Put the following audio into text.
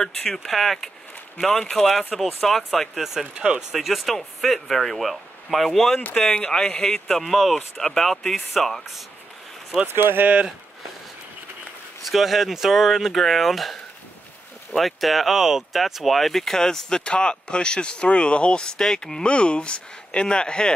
To pack non-collapsible socks like this in totes. They just don't fit very well. My one thing I hate the most about these socks. So let's go ahead and throw her in the ground like that. Oh, that's why, because the top pushes through. The whole stake moves in that head.